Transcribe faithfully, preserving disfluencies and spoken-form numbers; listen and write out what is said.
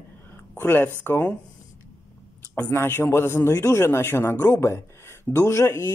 królewską z nasion, bo to są dość duże nasiona, grube, duże i